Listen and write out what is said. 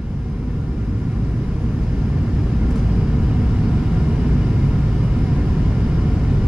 (no speech)